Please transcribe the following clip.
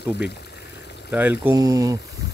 Tubig. Dahil kung